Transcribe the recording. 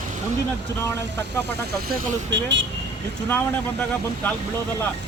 ಮುಂದಿನ ಚುನಾವಣೆಯಲ್ಲಿ ತಕ್ಕ ಪಾಠ ಕಲಿಸೇ ಕಲಿಸ್ತೀವಿ. ಈ ಚುನಾವಣೆ ಬಂದಾಗ ಬಂದು ಕಾಲು ಬೀಳೋದಲ್ಲ.